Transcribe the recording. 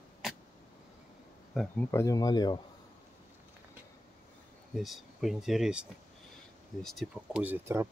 Так, мы пойдем налево. Здесь поинтереснее. Здесь типа козья тропа.